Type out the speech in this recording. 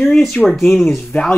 Experience you are gaining is valuable.